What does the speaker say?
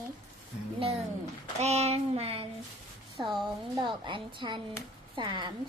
1แป้งมัน2ดอกอัญชัน3